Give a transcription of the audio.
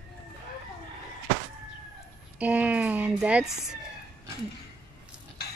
And that's